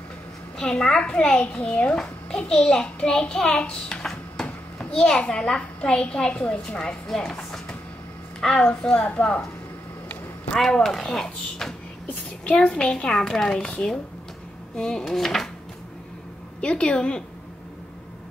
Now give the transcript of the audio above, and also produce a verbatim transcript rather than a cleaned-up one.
Can I play too? Piggy, let's play catch. Yes, I love play catch with my friends. I will throw a ball. I will catch. Excuse me, can I play with you? Mm-mm. You do.